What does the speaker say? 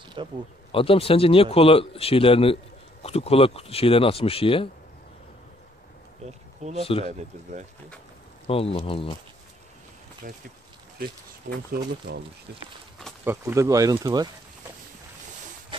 Da bu. Adam sence niye kola şeylerini, kutu kola şeylerini asmış şeye? Belki kola Sırık. fenidir belki. Allah Allah. Belki sponsorluk almıştır. Bak burada bir ayrıntı var.